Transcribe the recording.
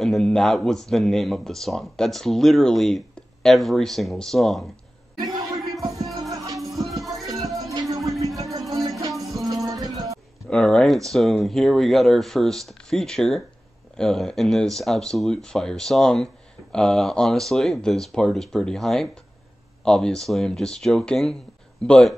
And then that was the name of the song. That's literally every single song. Alright, so here we got our first feature in this absolute fire song. Honestly, this part is pretty hype. Obviously, I'm just joking. But